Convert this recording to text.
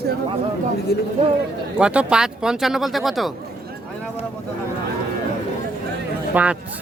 কত? 5 55 বলতে কত? 5।